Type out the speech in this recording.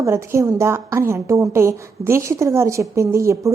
బ్రతికే ఉందా అని అంటూ ఉంటే దీక్షితులు గారు చెప్పింది ఎప్పుడు.